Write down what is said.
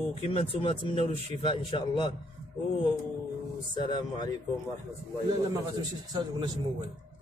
وكما أنتم تمنوا له الشفاء ان شاء الله. والسلام عليكم ورحمة الله لا لا، ما وبركاته. غتمشيش حتى تقولنا شي مول.